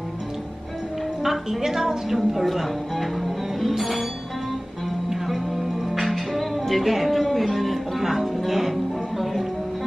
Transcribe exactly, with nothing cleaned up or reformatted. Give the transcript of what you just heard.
아, 이게 나와서 좀 별로야. 이게 좀 보이면은 엄마, 이게. 어.